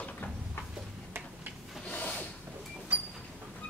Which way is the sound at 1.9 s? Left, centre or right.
Left.